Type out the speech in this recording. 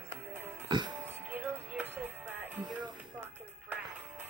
Skittles, you're so fat, you're a fucking brat.